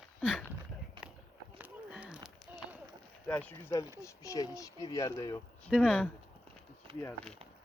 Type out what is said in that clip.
Ya şu güzellik hiçbir şey, hiçbir yerde yok. Hiçbir Değil mi? yerde. Hiçbir yerde.